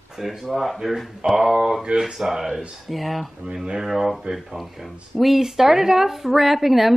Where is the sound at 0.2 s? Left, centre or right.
Centre.